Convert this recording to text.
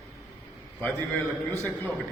10,000 క్యూసెక్లు ఒకటి.